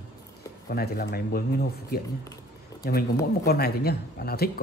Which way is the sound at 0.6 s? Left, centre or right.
Left.